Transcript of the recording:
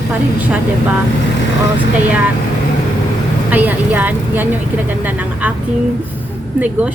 Pa rin siya, 'di ba? O, kaya yan yung ikinaganda ng aking negosyo.